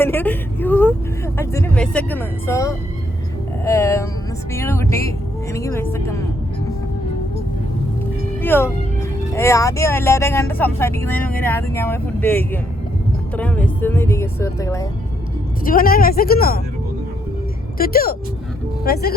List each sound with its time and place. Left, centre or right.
0.0 s speech: centre
8.4 s speech: centre
15.6 s speech: left
17.7 s speech: left